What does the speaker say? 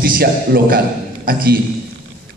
Justicia local, aquí.